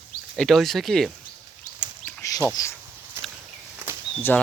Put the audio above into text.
এটা হচ্ছে কি শপ যারা।